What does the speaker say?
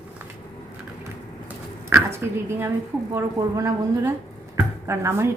আজকে রিডিং আমি খুব বড় করব না বন্ধুরা, কারণ আমার।